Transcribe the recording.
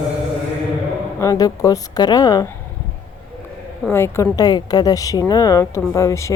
ಅದಕ್ಕೋಸ್ಕರ ವೈಕುಂಠ ಏಕಾದಶಿನ ತುಂಬ ವಿಶೇಷ.